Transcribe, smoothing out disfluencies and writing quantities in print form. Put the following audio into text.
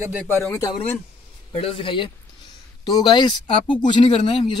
आप देख पा रहे होंगे, कैमरामैन पेडल्स दिखाइए। तो गाइस आपको कुछ नहीं करना है, ये।